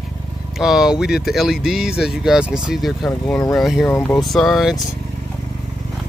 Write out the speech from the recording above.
We did the LEDs, as you guys can see, they're kind of going around here on both sides.